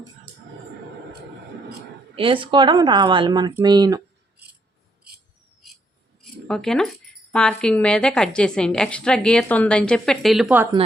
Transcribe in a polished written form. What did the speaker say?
వేసుకోవడం రావాలి మనకు మెయిన్. ఓకేనా? మార్కింగ్ మీదే కట్ చేసేయండి. ఎక్స్ట్రా గీత ఉందని చెప్పి ఇట్లా వెళ్ళిపోతున్నారు.